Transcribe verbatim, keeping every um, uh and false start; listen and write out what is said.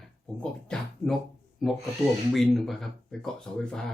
ผมก็จับนกนกกระตั้วผมบินลงไปครับ ไปเกาะเสาไฟฟ้า